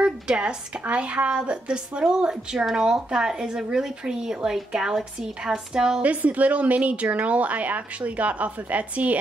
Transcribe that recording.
Desk, I have this little journal that is a really pretty like galaxy pastel. This little mini journal I actually got off of Etsy,